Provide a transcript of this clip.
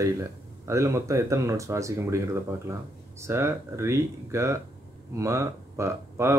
அதில் மொத்தம் எத்தனை நோட்ஸ் வாசிக்க முடியுங்கிறத பார்க்கலாம். ச ரி க ம ப. ப.